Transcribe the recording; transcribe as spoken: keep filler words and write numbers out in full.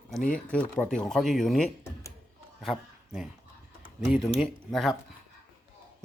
อันนี้คือปกติของเขาจะอยู่ตรงนี้ นะครับนี่ นี่อยู่ตรงนี้นะครับ